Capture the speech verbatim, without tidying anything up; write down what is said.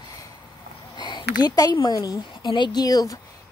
Get their money and they give.